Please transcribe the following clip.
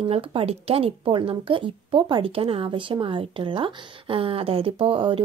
നിങ്ങൾക്ക് പഠിക്കാൻ ഇപ്പോൾ നമുക്ക് ഇപ്പോൾ പഠിക്കാൻ ആവശ്യമായിട്ടുള്ള, അതായത് ഇപ്പോൾ ഒരു